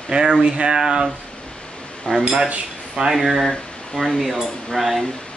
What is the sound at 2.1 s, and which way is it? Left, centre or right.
Speech, left.